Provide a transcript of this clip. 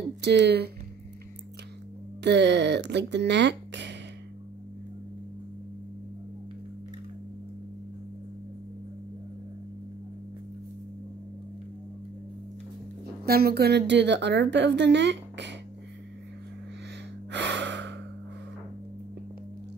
Do the neck. Then we're going to do the other bit of the neck.